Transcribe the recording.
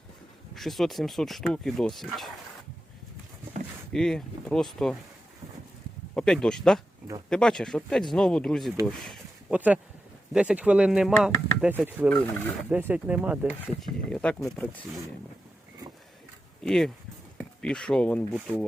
600-700 штук і досить. І просто. Опять дощ, да? Да. Ти бачиш, опять знову, друзі, дощ. Оце 10 хвилин нема, 10 хвилин є. 10 нема, 10 є. І отак ми працюємо. І пішов он бутувати.